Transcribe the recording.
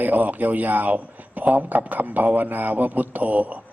ออกยาวๆ พร้อมกับคำภาวนาว่าพุทโธ